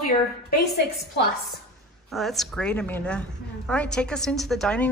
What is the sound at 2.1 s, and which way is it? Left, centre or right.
A woman's voice, centre.